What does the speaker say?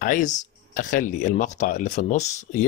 عايز اخلي المقطع اللي في النص.